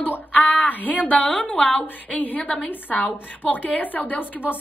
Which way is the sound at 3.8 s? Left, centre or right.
Left.